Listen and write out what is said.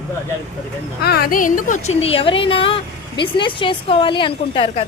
అదే ఎందుకు వచ్చింది? ఎవరైనా బిజినెస్ చేసుకోవాలి అనుకుంటారు కదా.